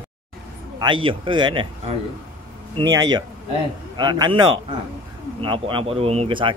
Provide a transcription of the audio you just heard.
Ayoh ke kan eh? Ayoh. Ni ayoh. Anok. Napok-napok tu muko sakit.